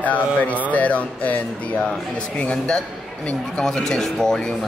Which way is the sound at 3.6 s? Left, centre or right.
Centre.